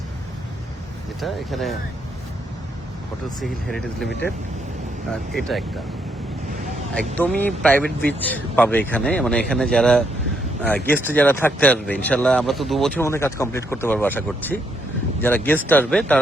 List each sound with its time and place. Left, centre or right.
1.2 s speech: centre
3.4 s speech: centre
5.3 s speech: centre
6.9 s speech: centre